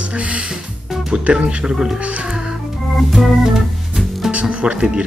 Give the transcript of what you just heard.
Puternic și orgolios. Sunt foarte direct.